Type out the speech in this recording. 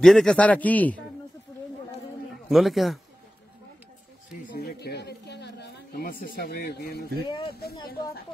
Tiene que estar aquí. No le queda. Sí, sí le queda. Nomás es abrir bien.